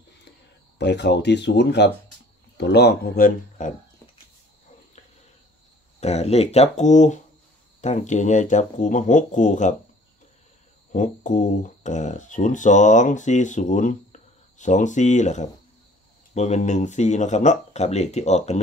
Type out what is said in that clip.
ไปเข้าที่ 0 ครับ ตัวรองของเพิ่นครับ ก็เลขจับคู่ ทางเจ๊ใหญ่จับคู่มาหกคู่ครับ หกคู่ก็ 02 40 24 ล่ะครับ บ่แม่น 14 เนาะครับเนาะ ครับ เลขที่ออกกัน